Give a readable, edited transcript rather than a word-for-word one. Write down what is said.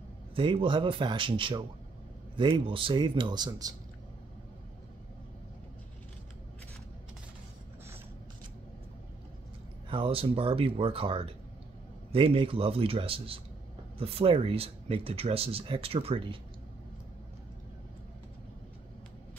They will have a fashion show. They will save Millicent's. Alice and Barbie work hard. They make lovely dresses. The Flairies make the dresses extra pretty.